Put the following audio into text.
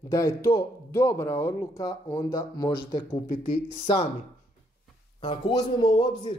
Da je to dobra odluka, onda možete kupiti sami. Ako uzmemo u obzir